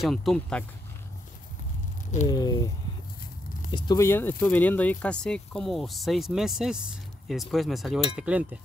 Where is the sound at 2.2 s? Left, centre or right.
Centre.